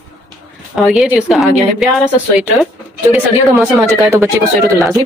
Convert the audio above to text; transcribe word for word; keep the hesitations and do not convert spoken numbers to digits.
और ये जी उसका आ गया है प्यारा सा स्वेटर, जो कि सर्दियों का मौसम आ चुका है तो बच्चे को स्वेटर तो लाजमी।